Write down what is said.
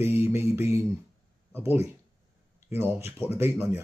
Be me being a bully, you know, just putting a beating on you.